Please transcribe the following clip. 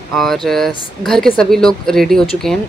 और घर के सभी लोग रेडी हो चुके हैं।